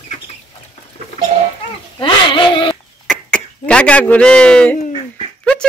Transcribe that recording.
Kaka gure.